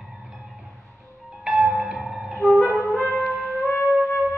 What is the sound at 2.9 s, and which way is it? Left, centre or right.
Music, left.